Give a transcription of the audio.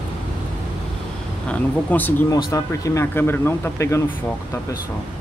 Não vou conseguir mostrar porque minha câmera não tá pegando foco, tá, pessoal?